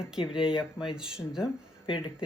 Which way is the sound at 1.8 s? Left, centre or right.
Left.